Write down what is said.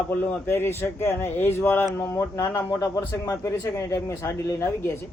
પલ્લુમાં પહેરી શકે અને એજવાળા નાના મોટા પ્રસંગમાં પહેરી શકે એ ટાઈપની સાડી લઈને આવી ગયા છે.